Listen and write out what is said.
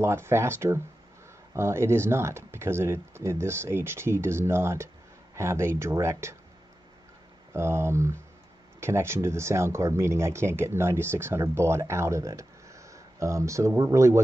Lot faster? It is not, because this HT does not have a direct connection to the sound card, meaning I can't get 9600 baud out of it. So there really was.